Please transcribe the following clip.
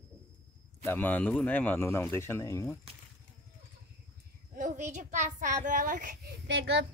Da Manu, né, Manu? Não deixa nenhuma. No vídeo passado ela pegou.